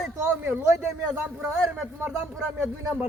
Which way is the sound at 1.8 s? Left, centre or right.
Centre.